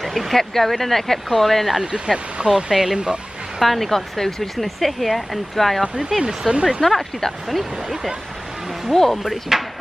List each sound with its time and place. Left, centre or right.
0.0 s a sound: centre
0.4 s speech: centre
2.7 s speech: centre
3.5 s speech: centre
3.9 s speech: centre
4.6 s speech: centre
5.8 s speech: centre
6.5 s speech: right
6.8 s speech: centre
7.4 s speech: centre
8.9 s speech: centre
9.5 s speech: centre